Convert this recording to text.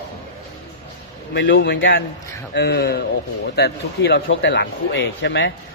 ไม่รู้เหมือนกัน ครับ เออ โอ้โห แต่ทุกที่เราชกแต่หลังคู่เอกใช่ไหม